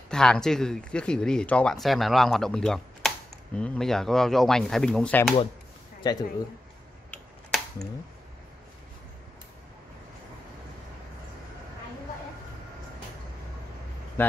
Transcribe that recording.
Hàng trước khi gửi đi để cho bạn xem là nó đang hoạt động bình thường. Ừ, bây giờ có cho ông anh Thái Bình ông xem luôn, chạy thử. Ừ. Đây.